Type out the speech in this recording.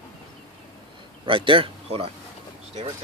Right there. Hold on. Stay right there.